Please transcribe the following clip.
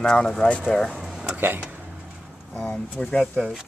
Mounted right there. Okay. We've got the